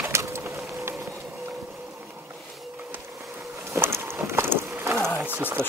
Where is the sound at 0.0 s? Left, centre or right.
Right.